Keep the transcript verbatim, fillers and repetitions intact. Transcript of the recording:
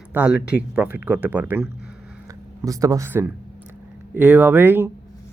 তাহলে ঠিক প্রফিট করতে পারবেন। বুঝতে পারছেন? এভাবেই।